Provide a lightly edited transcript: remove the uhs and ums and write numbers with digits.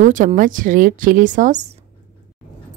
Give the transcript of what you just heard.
2 चम्मच red chilli sauce.